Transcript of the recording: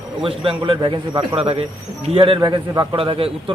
West বেঙ্গলের vacancy ভাগ করা থাকে, বিহারের ভ্যাকেন্সি ভাগ করা থাকে, উত্তর।